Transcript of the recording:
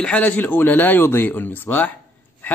في الحالة الأولى لا يضيء المصباح.